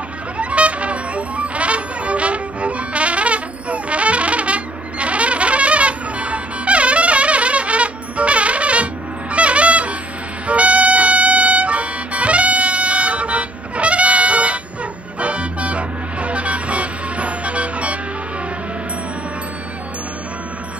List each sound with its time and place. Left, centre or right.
0.4 s music: right